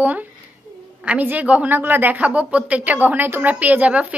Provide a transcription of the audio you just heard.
আমি যে গহনাগুলো দেখাবো প্রত্যেকটা গহনাই তোমরা পেয়ে যাবে।